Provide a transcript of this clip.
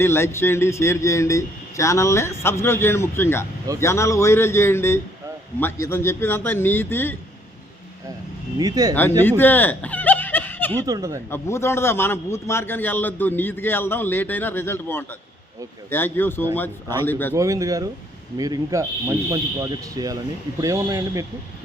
Like చేయండి, share చేయండి, ఛానల్ని సబ్స్క్రైబ్ చేయండి. ముఖ్యంగా జనాలు వైరల్ చేయండి. ఇతను చెప్పిందంతా నీతి. నీతే. నీతే. బూత్ ఉండదండి. ఆ బూత్ ఉండదు. మనం బూత్ మార్గానికి వెళ్ళొద్దు, నీతిగా వెళ్దాం. లేట్ అయినా రిజల్ట్ బాగుంటుంది. Okay. Thank you so much, all the best. Govind గారు, మీరు ఇంకా మంచి మంచి ప్రాజెక్ట్స్ చేయాలని. ఇప్పుడు ఏమున్నాయండి మీకు?